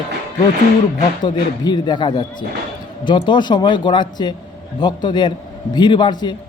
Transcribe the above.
প্রচুর ভক্তদের ভিড় দেখা যাচ্ছে। যত সময় গড়াচ্ছে ভক্তদের ভিড় বাড়ছে।